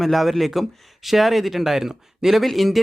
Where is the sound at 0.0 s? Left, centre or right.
Centre.